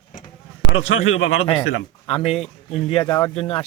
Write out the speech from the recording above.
ভারত, সরাসরি ভারত হ্যাঁ, এসেছিলাম। আমি ইন্ডিয়া যাওয়ার জন্য।